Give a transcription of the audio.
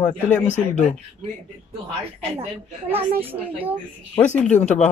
Pila mo sweldo? Wala. Wala may sweldo. Wala sweldo yung trabaho.